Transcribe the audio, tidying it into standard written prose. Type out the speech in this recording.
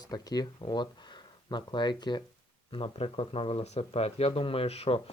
Такі от наклейки, наприклад, на велосипед. Я думаю, що